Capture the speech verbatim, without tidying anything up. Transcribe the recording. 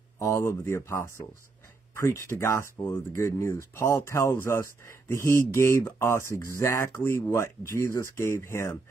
All of the apostles preached the gospel of the good news. Paul tells us that he gave us exactly what Jesus gave him.